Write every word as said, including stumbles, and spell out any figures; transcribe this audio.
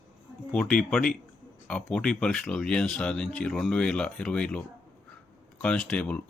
పోటీ పడి ఆ పోటీ పరీక్షలో విజయం సాధించి రెండు వేల ఇరవైలో కానిస్టేబుల్.